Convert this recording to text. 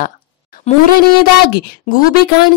ಮೂರನೆಯದಾಗಿ ಗೂಬೆ.